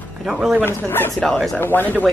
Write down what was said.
I don't really want to spend $60. I wanted to wait.